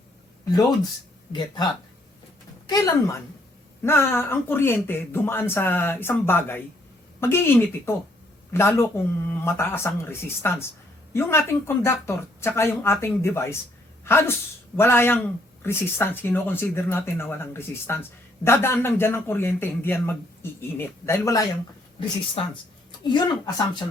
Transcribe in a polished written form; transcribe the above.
Loads get hot. Kailanman na ang kuryente dumaan sa isang bagay, magiinit ito, lalo kung mataas ang resistance. Yung ating conductor tsaka yung ating device, halos wala yung resistance. Kino-consider natin na walang resistance. Dadaan lang dyan ng kuryente, hindi yan mag-iinit dahil wala yung resistance. Yun ang assumption.